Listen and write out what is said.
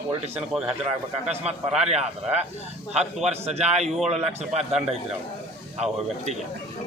Police ಸ್ಟೇಷನ್ಗೆ ಹೋಗಿ ಹಾಜರಾಗ್ಬೇಕು. ಅಕಸ್ಮಾತ್ ಪರಾರಿ ಆದ್ರೆ 10 ವರ್ಷ ಸಜಾ, 7 ಲಕ್ಷ ರೂಪಾಯಿ ದಂಡ ಐತ್ರಿ ಅವು ಆ ವ್ಯಕ್ತಿಗೆ.